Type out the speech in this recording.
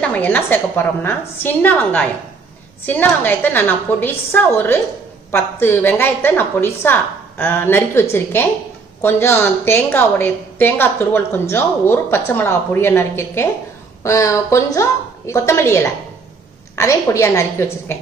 நம்ம என்ன சேர்க்க போகிறோம்னா சின்ன வெங்காயம். சின்ன வெங்காயத்தை நான் பொடிசாக ஒரு 10 வெங்காயத்தை நான் பொடிசாக நறுக்கி வச்சுருக்கேன். கொஞ்சம் தேங்காய் துருவல் கொஞ்சம், ஒரு பச்சை மிளகா பொடியாக நறுக்கியிருக்கேன், கொஞ்சம் கொத்தமல்லி இலை அதையும் பொடியாக நறுக்கி வச்சுருக்கேன்.